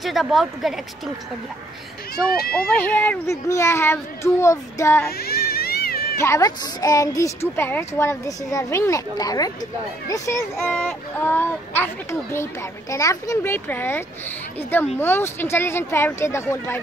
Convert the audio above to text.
Is about to get extinct for that. So over here with me I have two of the parrots, and these two parrots, one of this is a ringneck parrot. This is a African grey parrot. An African grey parrot is the most intelligent parrot in the whole wide